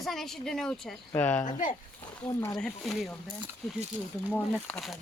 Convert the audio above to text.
Sen eşi düne uçar. He. Onları hep biliyorum ben. Küçücüğüydüm Muhammed kadar.